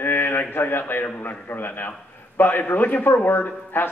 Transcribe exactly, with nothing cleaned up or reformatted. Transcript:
And I can tell you that later, but we're not gonna cover that now. But if you're looking for a word, has